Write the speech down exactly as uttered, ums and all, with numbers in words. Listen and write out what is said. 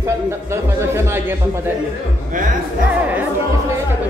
Nós faz uma chamadinha pra padaria. É? É, é.